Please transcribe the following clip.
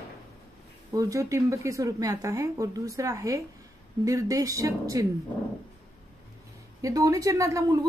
वो जो टिंब के स्वरूप में आता है, और दूसरा है निर्देशक चिन्ह. ये दोन्ही चिन्हातला मूलभूत.